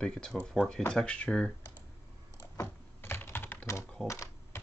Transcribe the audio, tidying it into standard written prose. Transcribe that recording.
Bake it to a 4K texture. Dual.